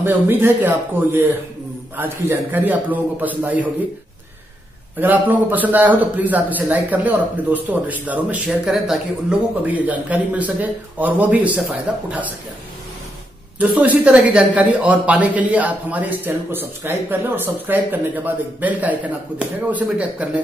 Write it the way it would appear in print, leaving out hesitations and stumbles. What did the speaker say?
हमें उम्मीद है कि आपको ये आज की जानकारी आप लोगों को पसंद आई होगी। अगर आप लोगों को पसंद आया हो तो प्लीज आप इसे लाइक कर लें और अपने दोस्तों और रिश्तेदारों में शेयर करें ताकि उन लोगों को भी ये जानकारी मिल सके और वो भी इससे फायदा उठा सके। दोस्तों, इसी तरह की जानकारी और पाने के लिए आप हमारे इस चैनल को सब्सक्राइब कर लें और सब्सक्राइब करने के बाद एक बेल का आइकन आपको दिखेगा, उसे भी टैप कर लें।